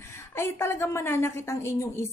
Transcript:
Ay talagang mananakit ang inyong